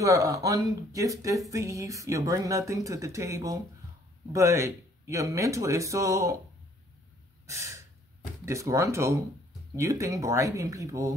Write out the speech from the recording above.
You are an ungifted thief. You bring nothing to the table, but your mental is so disgruntled. You think bribing people